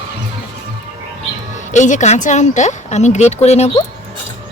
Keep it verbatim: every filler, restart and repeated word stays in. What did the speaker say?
এই যে কাঁচা আমটা আমি গ্রেট করে নেব।